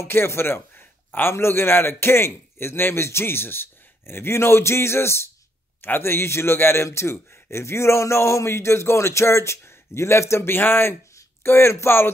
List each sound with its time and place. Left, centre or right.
0.0 s a man's voice: left